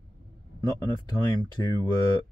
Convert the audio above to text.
Not enough time to